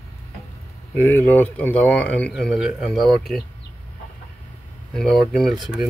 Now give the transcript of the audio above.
Y luego andaba aquí. Andaba aquí en el cilindro.